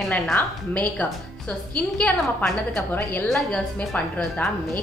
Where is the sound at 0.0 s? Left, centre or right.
Centre.